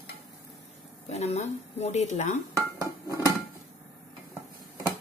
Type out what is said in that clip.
இப்போ நம்ம மூடிடலாம்.